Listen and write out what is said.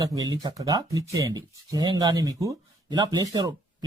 వెళ్ళి చక్కగా క్లిక్ చేయండి. చేయంగానే మీకు ఇలా ప్లే స్టోర్.